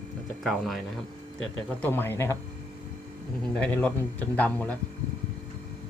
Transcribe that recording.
อาจจะเก่าหน่อยนะครับ แต่ก็ตัวใหม่นะครับ ในรถจนดำหมดแล้ว